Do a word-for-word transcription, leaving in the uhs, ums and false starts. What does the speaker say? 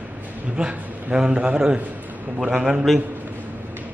Lah, jangan dahar euy. Keburangan bling.